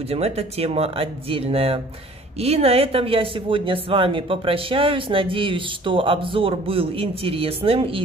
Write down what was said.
Эта тема отдельная. И на этом я сегодня с вами попрощаюсь. Надеюсь, что обзор был интересным и